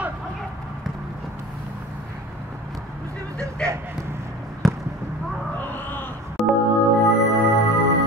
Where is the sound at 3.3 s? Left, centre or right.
Centre.